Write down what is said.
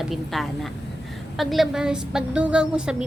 Bintana. Paglabas, pagdugaw mo sa